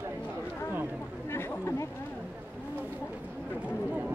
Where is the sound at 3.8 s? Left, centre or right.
Centre.